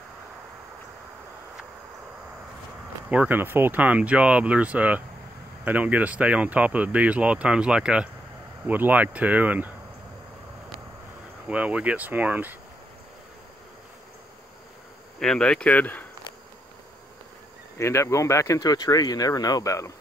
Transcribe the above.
Working a full-time job, I don't get to stay on top of the bees a lot of times like I would like to, and well, we get swarms. And they could end up going back into a tree. You never know about them.